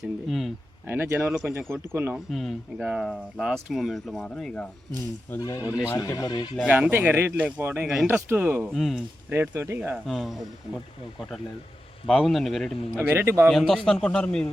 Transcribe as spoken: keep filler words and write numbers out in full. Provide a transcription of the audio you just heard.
ఉమ్, అయినా జనవరిలో కొంచెం కొట్టుకున్నాం. ఉమ్, ఇక లాస్ట్ మూమెంట్లో మాత్రం ఇక ఉమ్, వదిలే వదిలేసినాం. మార్కెట్లో రేట్ ఇక అంతే, ఇక రేట్ లేకపోవడం, ఇక ఇంట్రెస్ట్ ఉమ్, రేట్ తోటి ఇక ఆ, కొట్- కొట్టట్లేదు. బాగుందండి వెరైటీ మీకు మంచి- వెరైటీ బాగుంది. ఎంత వస్తుంది అనుకుంటున్నారు మీరు?